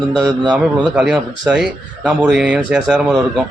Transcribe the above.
இந்த அமைப்பில் வந்து கல்யாணம் ஃபிக்ஸ் ஆகி நம்ம ஒரு சேர மாதிரி இருக்கும்.